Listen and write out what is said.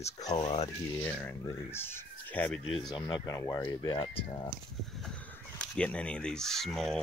This collard here and these cabbages, I'm not going to worry about getting any of these small.